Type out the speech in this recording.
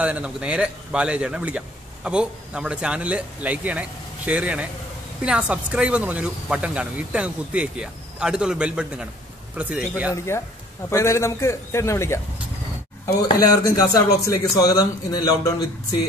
തന്നെ നമുക്ക് നേരെ ബാലാജി ചേട്ടനെ വിളിക്കാം. അപ്പോൾ നമ്മുടെ ചാനൽ ലൈക്ക് ചെയ്യണേ, ഷെയർ ചെയ്യണേ, പിന്നെ ആ സബ്സ്ക്രൈബ് എന്ന് പറഞ്ഞൊരു ബട്ടൺ കാണും, ഇട്ടങ്ങ് കുത്തിയേക്കുക. അടുത്തുള്ള ബെൽ ബട്ടൺ കാണും, പ്രസ് ചെയ്തേക്കുക. അപ്പോൾ ഏതായാലും നമുക്ക് ചേട്ടനെ വിളിക്കാം. അപ്പോൾ എല്ലാവർക്കും കാസ ബ്ലോഗ്സിലേക്ക് സ്വാഗതം. ഇന്ന് ലോക്ക്ഡൌൺ വിത്ത് സി.